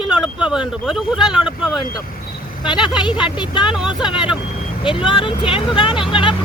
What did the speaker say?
எழுப்ப வேண்டும், ஒரு குரல் எழுப்ப வேண்டும். பல கை தட்டித்தான் ஓசை வரும். எல்லோரும் சேர்ந்துதான் எங்களை.